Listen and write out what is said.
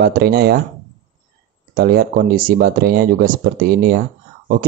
Baterainya ya. Kita lihat kondisi baterainya juga seperti ini ya. Oke,